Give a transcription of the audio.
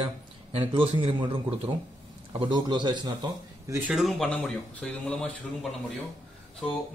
எனக்கு க்ளோசிங் ரிமைண்டரும் கொடுத்துரும். அப்போ டோர் க்ளோஸ் ஆயிடுச்சுன்னு அர்த்தம். இது ஷெடியூலும் பண்ண முடியும். ஸோ இது மூலமாக ஷெடியூலும் பண்ண முடியும். ஸோ.